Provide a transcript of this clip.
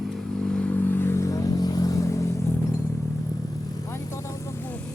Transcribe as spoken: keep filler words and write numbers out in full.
Ah, dito ako dapat mag-booking.